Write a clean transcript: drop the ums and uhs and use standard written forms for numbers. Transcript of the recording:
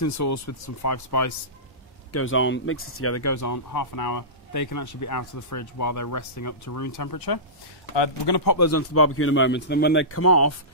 Sauce with some 5 spice goes on, mixes together, goes on, half an hour. They can actually be out of the fridge while they're resting up to room temperature. We're going to pop those onto the barbecue in a moment, and then when they come off,